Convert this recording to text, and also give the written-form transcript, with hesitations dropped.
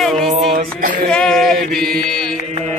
Baby.